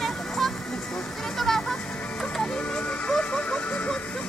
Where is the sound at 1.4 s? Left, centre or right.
Centre.